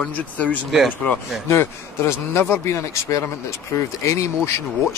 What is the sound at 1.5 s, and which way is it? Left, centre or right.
Speech, left.